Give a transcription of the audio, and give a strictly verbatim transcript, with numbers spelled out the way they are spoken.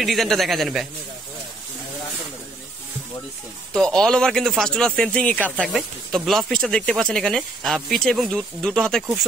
ডিজাইনটা দেখা যাবে। তো অল ওভার কিন্তু first over same thing কাজ থাকবে। তো ব্লাউজ পিসটা দেখতে পাচ্ছেন এখানে পিঠে এবং দুটো হাতে খুব।